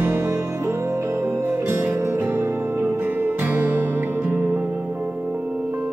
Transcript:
(no speech)